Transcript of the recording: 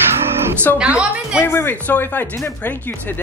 So now I'm in this. Wait. So if I didn't prank you today,